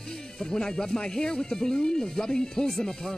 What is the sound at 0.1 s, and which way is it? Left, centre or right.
Speech, centre.